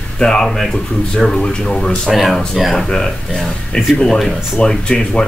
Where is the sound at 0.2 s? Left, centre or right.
Centre.